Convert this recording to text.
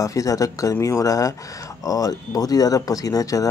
काफ़ी ज़्यादा गर्मी हो रहा है और बहुत ही ज़्यादा पसीना चल रहा है।